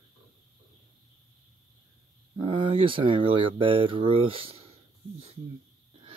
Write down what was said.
I guess it ain't really a bad rust.